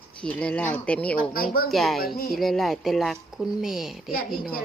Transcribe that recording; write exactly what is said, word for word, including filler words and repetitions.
ขี้ละลายแต่มีอกมีใจขี้ละลายแต่รักคุณแม่เด้พี่น้อง